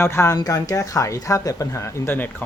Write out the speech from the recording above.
นวทางการแก้ไขถ้าเกิดปัญหาอินเทอร์เน็ตของ